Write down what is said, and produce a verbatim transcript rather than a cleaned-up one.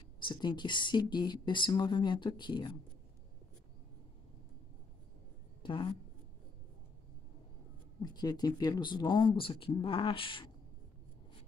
Você tem que seguir esse movimento aqui, ó. Tá? Aqui tem pelos longos aqui embaixo.